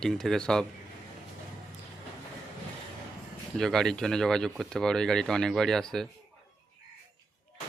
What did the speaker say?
থেকে সব যে গাড়ির জন্য যোগাযোগ করতে পারো। এই গাড়িটা অনেকবারই আসে।